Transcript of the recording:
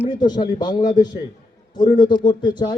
সমৃদ্ধশালী বাংলাদেশে পরিণত করতে চাই।